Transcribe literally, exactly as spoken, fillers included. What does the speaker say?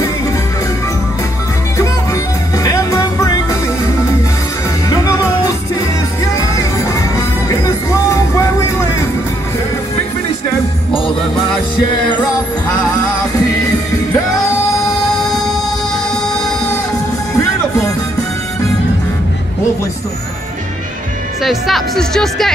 Come on, never bring me none of those tears, yeah. In this world where we live, big finish now. More than my share of happiness. Beautiful, lovely stuff. So Saps is just getting.